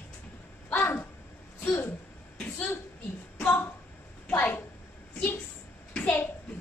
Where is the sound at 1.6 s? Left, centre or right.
Left.